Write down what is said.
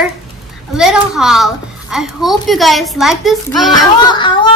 Little haul. I hope you guys like this video.